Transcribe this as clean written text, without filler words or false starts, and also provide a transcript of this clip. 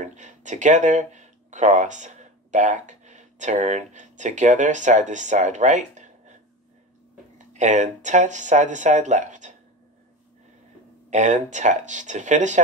Together, cross, back, turn, together, side to side right, and touch side to side left, and touch. To finish